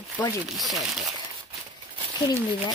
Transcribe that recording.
Budget, he said, but can't even leave that.